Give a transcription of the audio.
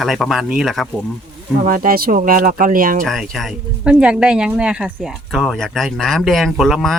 อะไรประมาณนี้แหละครับผม เพราะว่าได้โชคแล้วเราก็เลี้ยง ใช่ใช่ เพิ่นอยากได้หยังแน่ค่ะเสี่ย ก็อยากได้น้ำแดงผลไม้